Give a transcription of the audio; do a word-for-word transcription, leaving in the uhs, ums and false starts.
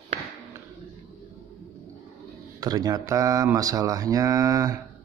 Ternyata masalahnya.